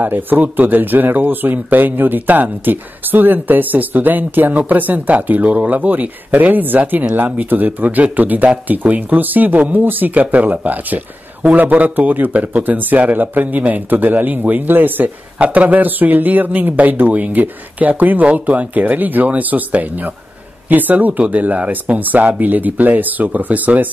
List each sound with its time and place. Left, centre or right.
0.0 s speech: right
15.3 s speech: right